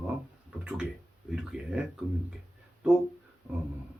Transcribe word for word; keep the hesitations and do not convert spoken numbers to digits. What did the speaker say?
법조계, 의료계, 금융계 또 어,